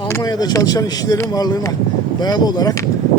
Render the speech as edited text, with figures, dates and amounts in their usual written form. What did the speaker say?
Almanya'da çalışan işçilerin varlığına dayalı olarak.